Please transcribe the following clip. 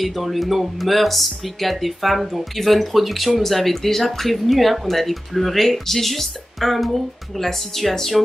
Et dans le nom Mœurs, Brigade des Femmes. Donc Even Productions nous avait déjà prévenu qu'on allait pleurer. J'ai juste un mot pour la situation.